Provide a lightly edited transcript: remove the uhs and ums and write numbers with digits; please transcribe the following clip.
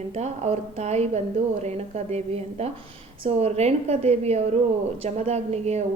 ಅಂತ. ಅವ್ರ ತಾಯಿ ಬಂದು ರೇಣುಕಾದೇವಿ ಅಂತ. ಸೊ ರೇಣುಕಾದೇವಿಯವರು ಜಮದಗ್ನಿಗೆ.